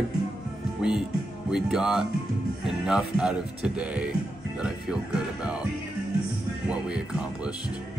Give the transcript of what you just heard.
We got enough out of today that I feel good about what we accomplished.